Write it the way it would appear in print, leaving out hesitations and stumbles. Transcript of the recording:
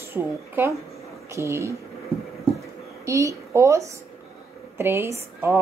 Açúcar, ok? E os 3